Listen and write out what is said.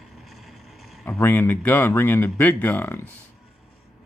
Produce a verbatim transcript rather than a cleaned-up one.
I bring in the gun, bring in the big guns.